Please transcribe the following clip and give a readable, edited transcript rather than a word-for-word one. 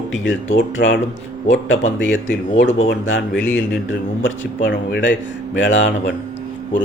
போட்டியில் தோற்றாலும் ஓட்ட பந்தயத்தில் ஓடுபவன் தான் வெளியில் நின்று விமர்சிப்பவனை விட மேலானவன். ஒரு